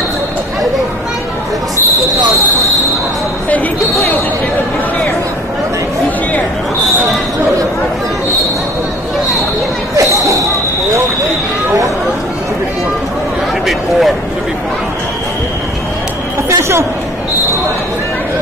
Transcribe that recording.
Hey, he can play with the chicken. You share. You share. Should be four. Should be four. Official.